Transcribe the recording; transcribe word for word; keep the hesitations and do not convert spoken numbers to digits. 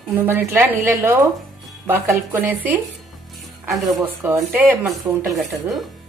మనం ఇట్లా నీళ్ళల్లో బాగా కలుపుకొనేసి అందులో పోసుకోవాలంటే మనకు ఉంటలు కట్టదు.